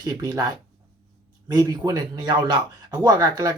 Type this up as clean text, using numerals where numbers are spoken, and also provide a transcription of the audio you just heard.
ဖြည့်ပေးလိုက် maybe ကွင်းလယ်နှစ်ယောက်လောက်အခုကကလပ်။